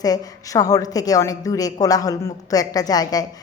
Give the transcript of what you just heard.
শহর থেকে অনেক দূরে কোলাহল মুক্ত একটা জায়গায়।